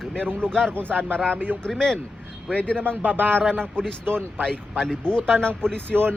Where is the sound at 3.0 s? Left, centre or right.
Right.